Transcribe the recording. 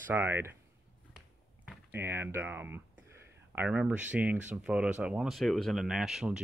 Side. And I remember seeing some photos. I want to say it was in a National